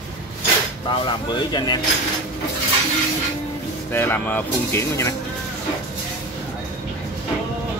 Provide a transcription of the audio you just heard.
Bao làm vừa ý cho anh em. Xe làm full kiển luôn nha nè.